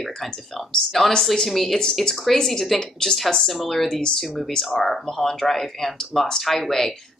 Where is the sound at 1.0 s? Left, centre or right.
Centre.